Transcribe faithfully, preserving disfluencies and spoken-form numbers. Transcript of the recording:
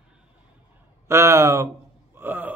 ആ, ആ,